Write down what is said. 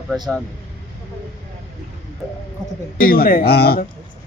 Prashanth.